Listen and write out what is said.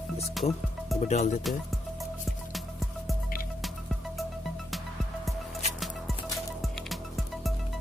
इसको अभी डाल देते हैं।